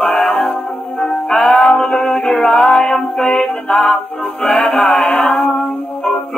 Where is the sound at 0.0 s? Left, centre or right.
Left.